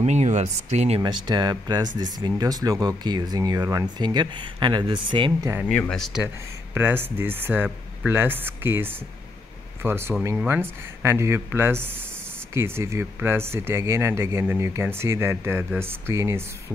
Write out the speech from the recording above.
Zooming your screen, you must press this Windows logo key using your one finger, and at the same time you must press this plus keys for zooming once, and if you plus keys, if you press it again and again, then you can see that the screen is